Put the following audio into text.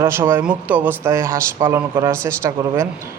সবাই মুক্ত অবস্থায় হাঁস পালন করার চেষ্টা করবেন।